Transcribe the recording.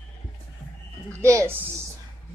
This.